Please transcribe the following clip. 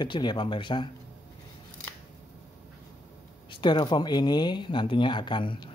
Kecil ya pemirsa. Styrofoam ini nantinya akan